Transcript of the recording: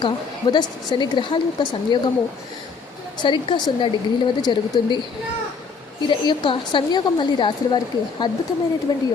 బుధ శని గ్రహాల యొక్క సంయోగము సరిగ్గా 0 డిగ్రీల వద్ద జరుగుతుంది. ఈ యొక్క సంయోగం మళ్ళీ రాశుల వారికి అద్భుతమైనటువంటి.